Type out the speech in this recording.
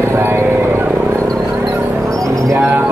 Baik. Iya.